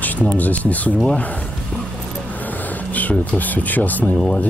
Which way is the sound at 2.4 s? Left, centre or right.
Left.